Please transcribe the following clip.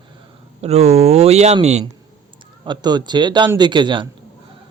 Rho Yamin অর্থ হচ্ছে ডান দিকে যান।